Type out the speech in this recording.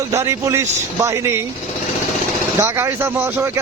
ধারী police বাহিনী ঢাকা আরিচা মহাসড়কে।